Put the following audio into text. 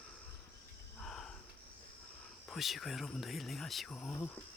보시고 여러분도 힐링하시고.